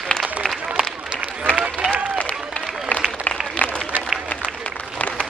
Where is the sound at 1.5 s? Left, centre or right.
Right.